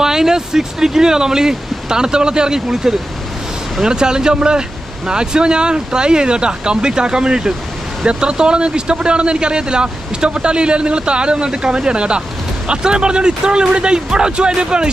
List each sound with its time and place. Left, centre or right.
0.0 s speech: centre